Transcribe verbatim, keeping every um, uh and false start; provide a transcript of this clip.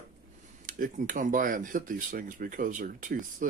It can come by and hit these things because they're too thick.